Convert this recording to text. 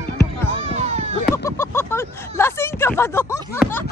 Lasing ka ba doon?